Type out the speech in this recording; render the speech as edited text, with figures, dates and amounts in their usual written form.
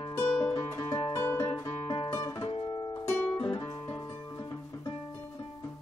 (no speech)